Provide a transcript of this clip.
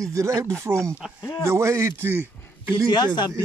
It's derived from the way it clinches.